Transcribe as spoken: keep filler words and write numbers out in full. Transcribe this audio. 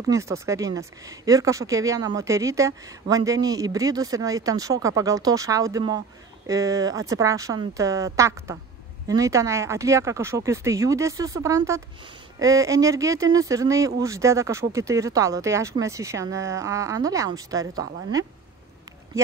Suknys tos karinės. Ir kažkokia viena moterytė vandeny įbridus ir jinai ten šoka pagal to šaudymo, e, atsiprašant, e, taktą. Jinai tenai atlieka kažkokius tai judesius, suprantat, e, energetinius ir jinai uždeda kažkokį tai ritualą. Tai aišku, mes šiandien anuliavom šitą ritualą, ne?